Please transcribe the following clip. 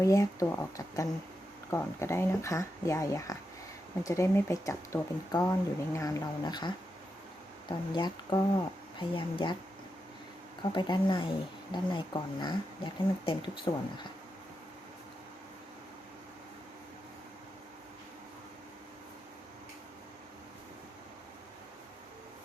แยกตัวออกจากกันก่อนก็ได้นะคะใยอะค่ะ มันจะได้ไม่ไปจับตัวเป็นก้อนอยู่ในงานเรานะคะ ตอนยัดก็พยายามยัด เข้าไปด้านในก่อนนะ ยัดให้มันเต็มทุกส่วนนะคะ